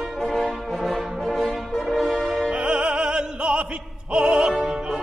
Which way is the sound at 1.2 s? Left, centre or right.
Centre.